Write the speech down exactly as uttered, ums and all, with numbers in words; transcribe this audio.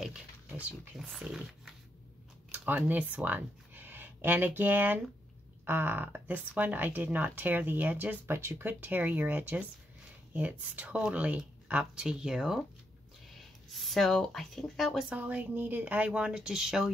As you can see on this one. And again, uh, this one I did not tear the edges, but you could tear your edges. It's totally up to you. So I think that was all I needed. I wanted to show